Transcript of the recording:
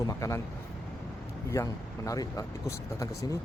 Makanan yang menarik, tikus datang ke sini.